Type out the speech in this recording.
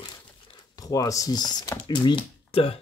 3, 6, 8.